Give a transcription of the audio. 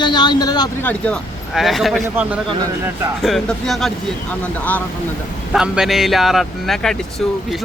ഞാൻ ഇന്നലെ രാത്രി കടിച്ചതാ. അണ്ണനെ കണ്ടത് ഞാൻ കടിച്ചു, അണ്ണന്റെ ആറാട്ടണ്ണന്റെ. തമ്പനയിൽ ആറാട്ടനെ കടിച്ചു.